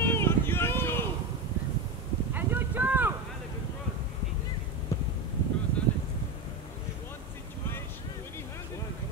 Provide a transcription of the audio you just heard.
And you too!